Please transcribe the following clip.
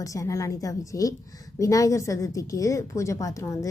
Channel Anitha Vijay. Vinayagar சதுர்த்திக்கு பூஜை பாத்திரம் வந்து